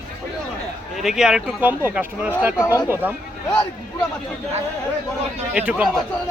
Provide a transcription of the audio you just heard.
এটা কি আর একটু কমবো? কাস্টমার আসলে একটু কমবো দাম? একটু কমবো।